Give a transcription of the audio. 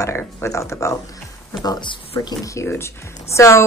Better without the belt. The belt is freaking huge. So